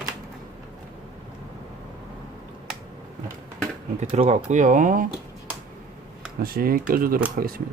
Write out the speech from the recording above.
이렇게 들어갔고요. 다시 껴주도록 하겠습니다.